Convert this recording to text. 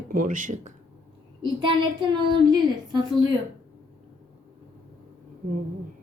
Mor ışık. İnternetten alabiliriz. Satılıyor.